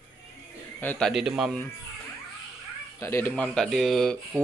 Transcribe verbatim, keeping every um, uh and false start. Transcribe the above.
Eh, tak ada demam. Tak ada demam, tak ada.